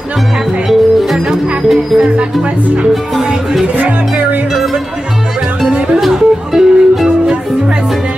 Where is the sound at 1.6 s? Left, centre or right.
Centre.